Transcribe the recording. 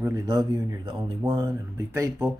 Really love you and you're the only one and be faithful.